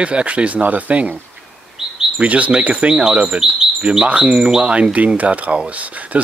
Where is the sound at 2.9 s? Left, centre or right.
Right.